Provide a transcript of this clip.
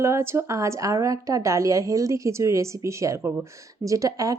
ভালো আছো। আজ আরও একটা ডালিয়ার হেলদি খিচুড়ি রেসিপি শেয়ার করব, যেটা এক